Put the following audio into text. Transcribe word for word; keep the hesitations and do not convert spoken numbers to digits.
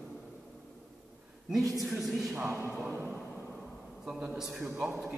Nichts für sich haben wollen, sondern es für Gott geben.